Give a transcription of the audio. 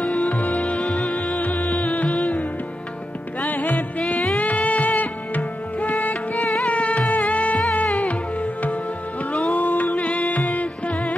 कहते थे कि रोने से।